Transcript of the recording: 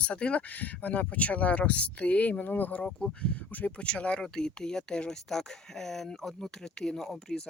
Садила, вона почала рости і минулого року вже й почала родити. Я теж ось так одну третину обрізала.